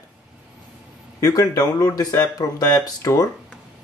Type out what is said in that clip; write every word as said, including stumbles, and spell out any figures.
You can download this app from the App Store.